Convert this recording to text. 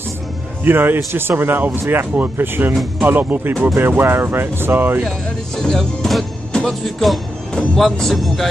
You know, it's just something that obviously Aqua are pushing, a lot more people will be aware of it, so... Yeah, and it's, you know, but once we've got one simple game.